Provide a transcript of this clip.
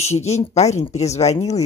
День парень перезвонил.